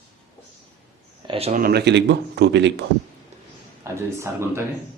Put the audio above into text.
এ সমান আমরা কি লিখবো? 2p লিখবো। আর যদি চার গুণ থাকে?